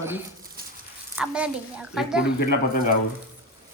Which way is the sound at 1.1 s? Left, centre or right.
Centre.